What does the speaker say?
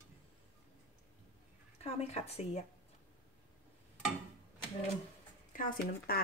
ข้าวไม่ขัดสีอะ ลืม ข้าวสีน้ำตาล